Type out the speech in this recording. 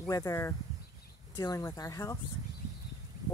Whether dealing with our health.